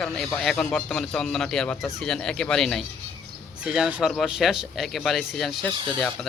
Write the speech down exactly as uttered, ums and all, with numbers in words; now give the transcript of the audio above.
কারণ এখন বর্তমানে চন্দনা টিয়ার বাচ্চার সিজন একেবারেই নাই, সিজন সর্বশেষ, একেবারে সিজন শেষ। যদি আপনাদের।